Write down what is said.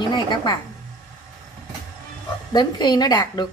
Như này các bạn. Đến khi nó đạt được.